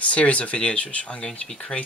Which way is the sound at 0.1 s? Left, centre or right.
Left.